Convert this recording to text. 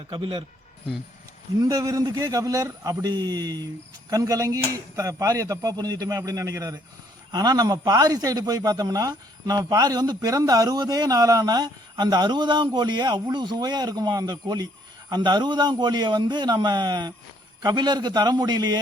கபிலர். இந்த விருந்துக்கே கபிலர் அப்படி கண் கலங்கி பாரியை தப்பா புரிஞ்சிட்டுமே அப்படின்னு நினைக்கிறாரு. ஆனா நம்ம பாரி சைடு போய் பார்த்தோம்னா, நம்ம பாரி வந்து பிறந்த 60 நாளான அந்த 60ஆம் கோழியை அவ்வளவு சுவையா இருக்குமா அந்த கோழி. அந்த 60ஆம் கோழியை வந்து நம்ம கபிலருக்கு தர முடியலையே.